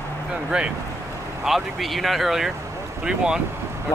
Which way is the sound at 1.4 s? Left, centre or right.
Centre.